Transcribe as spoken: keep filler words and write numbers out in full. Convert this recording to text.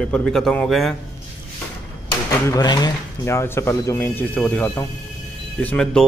Paper भी ख़त्म हो गए हैं, पेपर भी भरेंगे। यहाँ इससे पहले जो मेन चीज़ थी वो दिखाता हूँ। इसमें दो।